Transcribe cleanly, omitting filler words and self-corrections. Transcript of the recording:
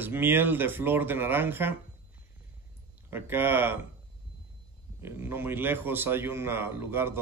Es miel de flor de naranja. Acá, no muy lejos, hay un lugar.